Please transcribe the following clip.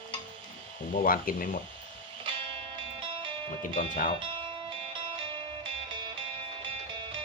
หมูเมื่อวานกินไม่หมด มากินตอนเช้า